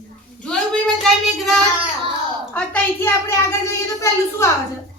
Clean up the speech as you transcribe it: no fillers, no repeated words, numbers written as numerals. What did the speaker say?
જોયું ભાઈ બધા મેઘરજ? હવે ત્યાંથી આપણે આગળ જઈએ તો પહેલું શું આવે છે?